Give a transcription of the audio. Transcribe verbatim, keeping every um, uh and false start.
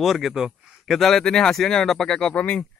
Gitu. Kita lihat ini hasilnya udah pakai Coverming.